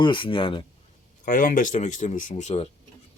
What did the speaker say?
Yani. Hayvan beslemek istemiyorsun bu sefer.